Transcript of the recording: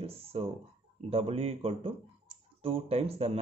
So W equal to 2 times the